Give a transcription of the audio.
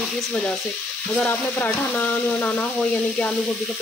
इस वजह से अगर आपने पराठा ना बनाना हो, यानी कि आलू गोभी का।